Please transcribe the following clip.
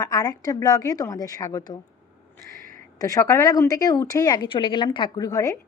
আর একটা ব্লগে তোমাদের স্বাগত। তো সকালবেলা ঘুম থেকে উঠেই আগে চলে গেলাম ঠাকুর ঘরে।